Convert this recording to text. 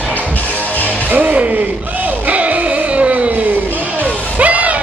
Hey! Hey!